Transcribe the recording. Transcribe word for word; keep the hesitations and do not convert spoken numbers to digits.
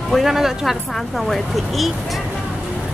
We're gonna go try to find somewhere to eat.